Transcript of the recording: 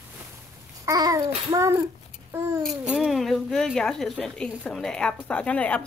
Mom. It was good, y'all. I just finished eating some of that applesauce. Y'all know that apple.